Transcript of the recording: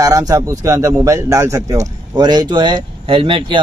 आराम से आप उसके अंदर मोबाइल डाल सकते हो। और ये जो है हेलमेट के।